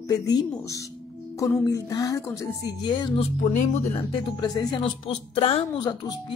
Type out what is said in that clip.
Pedimos con humildad, con sencillez, nos ponemos delante de tu presencia, nos postramos a tus pies.